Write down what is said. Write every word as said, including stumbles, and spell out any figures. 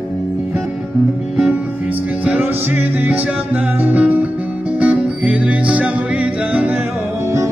ისკენწეროში დიქჩამდა იდრიჩა მოგიტანეო.